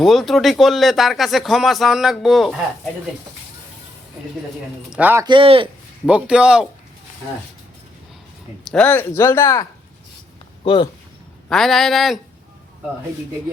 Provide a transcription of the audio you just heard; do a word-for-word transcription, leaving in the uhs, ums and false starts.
ভুল ত্রুটি করলে তার কাছে ক্ষমা চাওয়ান রাখবো। হ্যাঁ, এটা দিন, এটা দিলে দিবেন। রাখে ভক্তি হও। হ্যাঁ। এ জলদা কো, আইন আইন আইন। ও, এই দিক দিয়ে।